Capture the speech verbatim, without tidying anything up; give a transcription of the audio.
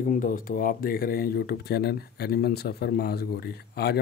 दोस्तों, आप देख रहे हैं YouTube channel animal सफ़र माज गोरी। आज।